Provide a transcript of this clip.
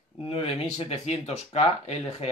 9700K LGA.